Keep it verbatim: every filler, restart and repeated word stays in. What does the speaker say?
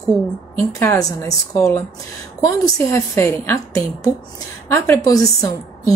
School, em casa, na escola. Quando se referem a tempo, a preposição.